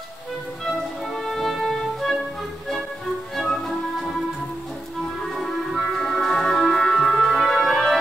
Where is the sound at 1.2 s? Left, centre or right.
Centre.